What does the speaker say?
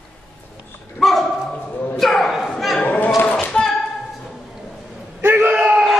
이거야!